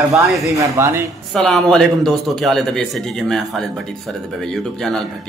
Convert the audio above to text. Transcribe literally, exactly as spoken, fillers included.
मेहरबानी सी मेहरबानी। सलाम वालेकुम दोस्तों, क्या हाल है? तबीयत से ठीक है? मैं खालिद भट्टी, सर यूट्यूब चैनल भट्टी।